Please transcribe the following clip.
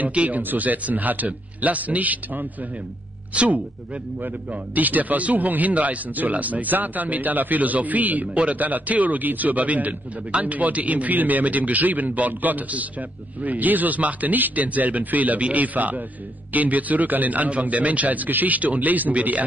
Entgegenzusetzen hatte. Lass nicht zu, dich der Versuchung hinreißen zu lassen, Satan mit deiner Philosophie oder deiner Theologie zu überwinden. Antworte ihm vielmehr mit dem geschriebenen Wort Gottes. Jesus machte nicht denselben Fehler wie Eva. Gehen wir zurück an den Anfang der Menschheitsgeschichte und lesen wir die